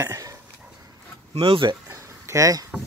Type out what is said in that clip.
Move it, okay?